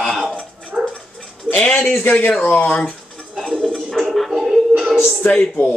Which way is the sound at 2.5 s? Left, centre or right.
Left.